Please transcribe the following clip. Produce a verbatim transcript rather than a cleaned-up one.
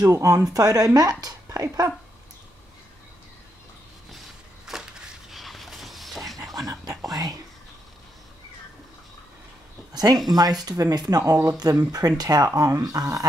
On photo matte paper. Turn that one up that way. I think most of them, if not all of them, print out on uh,